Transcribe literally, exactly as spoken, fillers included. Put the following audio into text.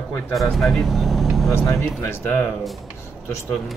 Какой-то разновид... разновидность, да, то, что.